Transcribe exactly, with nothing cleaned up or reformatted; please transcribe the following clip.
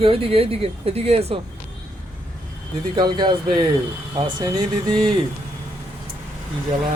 ওইদিকে, এইদিকে, এদিকে এসো। দিদি কালকে আসবে, আসেনি দিদি, কি জ্বালা।